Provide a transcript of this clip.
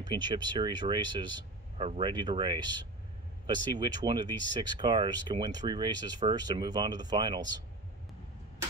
Championship Series races are ready to race. Let's see which one of these 6 cars can win 3 races first and move on to the finals.